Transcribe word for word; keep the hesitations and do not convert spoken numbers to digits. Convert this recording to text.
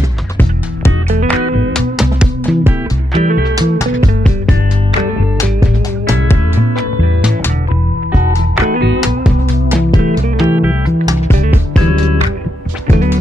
(no speech)